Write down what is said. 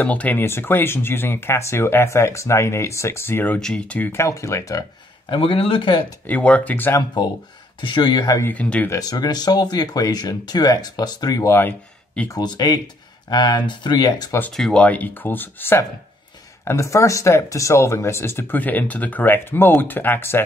Simultaneous equations using a Casio fx9860G2 calculator. And we're going to look at a worked example to show you how you can do this. So we're going to solve the equation 2x plus 3y equals 8 and 3x plus 2y equals 7. And the first step to solving this is to put it into the correct mode to access